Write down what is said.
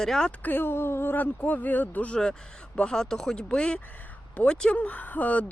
Зарядки ранкові, дуже багато ходьби. Потім.